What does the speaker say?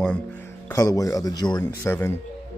Colorway of the Jordan 7.